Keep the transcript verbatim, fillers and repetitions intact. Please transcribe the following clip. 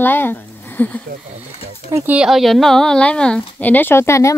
Lấy à? Cái kia ở chỗ nó lấy mà. Em nói số ta.